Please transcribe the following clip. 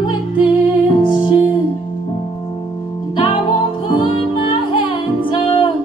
With this ship, and I won't put my hands up.